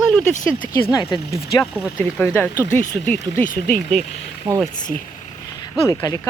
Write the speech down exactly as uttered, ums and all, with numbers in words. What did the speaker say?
Але люди всі такі, знаєте, вдякувати відповідають: туди, сюди, туди, сюди, йди. Молодці. Велика лікарня.